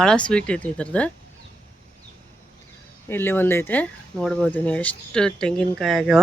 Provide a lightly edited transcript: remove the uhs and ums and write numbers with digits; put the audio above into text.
ಭಾಳ ಸ್ವೀಟ್ ಐತಿ ಇದ್ರದ್ದು. ಇಲ್ಲಿ ಒಂದೈತೆ, ನೋಡ್ಬೋದು ನೀವು ಎಷ್ಟು ತೆಂಗಿನಕಾಯಿ ಆಗ್ಯಾವ.